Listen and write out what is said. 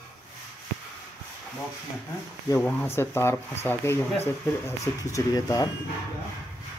Box में है। ये वहाँ से तार फंसा के यहाँ से फिर ऐसे खींच रही है तार।